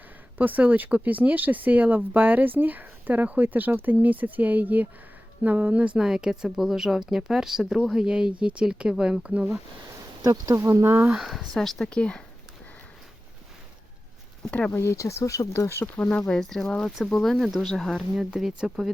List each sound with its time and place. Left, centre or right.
0.3 s speech: right
6.0 s speech: centre
10.5 s speech: right
10.8 s speech: right
11.5 s speech: centre
11.9 s speech: centre
14.7 s speech: left
16.0 s speech: left
16.2 s speech: centre
17.3 s speech: centre
17.6 s speech: centre
18.2 s speech: centre